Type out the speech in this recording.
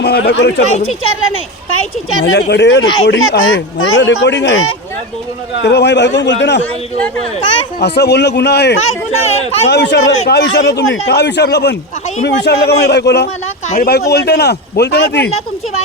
माझ्या बायकोला विचारलं. काहीच विचारलं नाही, काहीच विचारलं नाही. माझ्याकडे रेकॉर्डिंग तुम्ही ऐकलं का? आहे, माझ्याकडे रेकॉर्डिंग आहे. तेव्हा माझी बायको बोलते ना. काय? असं बोलणं गुन्हा आहे. काय गुन्हा आहे? काय का विचारलं? का विचारलं तुम्ही? का विचारलं पण? तुम्ही विचारलं का माझ्या बायकोला? माझी बायको बोलते ना, बोलते ना ती. बोलला तुमची.